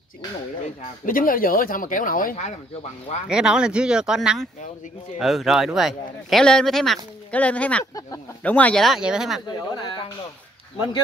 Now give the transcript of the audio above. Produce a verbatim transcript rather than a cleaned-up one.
Chịu nổi đâu. Nó dính ở giữa sao mà kéo nổi. Cái nón lên xíu cho có nắng. Ừ rồi đúng rồi. Kéo lên mới thấy mặt, kéo lên mới thấy mặt. Đúng rồi vậy đó, vậy mới thấy mặt. Mình kêu.